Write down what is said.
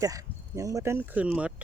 จ้ะ ยังบ่ทันขึ้นหมด